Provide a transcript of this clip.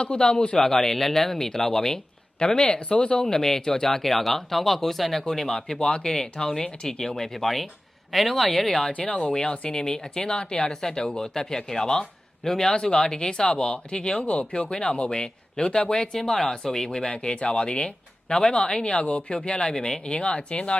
ကုသမှုဆိုတာကလည်းလက်လှမ်းမမီတလောက်ပါပဲ။ဒါပေမဲ့အဆိုးဆုံးနာမည်ကျော်ကြားခဲ့တာက1992ခုနှစ်မှာဖြစ်ပွားခဲ့တဲ့ထောင်တွင်းအထီကရုံးပဲဖြစ်ပါတယ်။အဲဒီတုန်းကရဲတွေဟာအကျဉ်းထောင်ကိုဝင်ရောက်စီးနင်းပြီးအကျဉ်းသား111ဦးကိုသတ်ဖြတ်ခဲ့တာပါ။လူများစုကဒီကိစ္စပေါ်အထီကရုံးကိုဖြိုခွင်းတာမဟုတ်ပဲလူသတ်ပွဲကျင်းပတာဆိုပြီးဝေဖန်ခဲ့ကြပါသေးတယ်။နောက်ပိုင်းမှာအဲ့ဒီနေရာကိုဖြိုဖျက်လိုက်ပေမဲ့အရင်ကအကျဉ်းသား